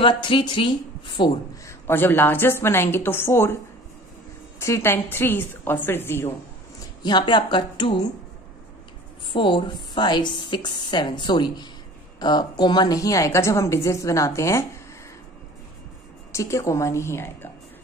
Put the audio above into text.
बाद 3 3 4, और जब लार्जेस्ट बनाएंगे तो 4 3 टाइम 3 और फिर 0। यहाँ पे आपका 2 4 5 6 7, सॉरी कोमा नहीं आएगा जब हम डिजिट्स बनाते हैं, ठीक है, कोमा नहीं आएगा।